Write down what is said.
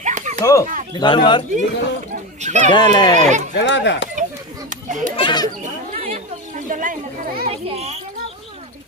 तो निकालो बाहर। गलत। गलत है।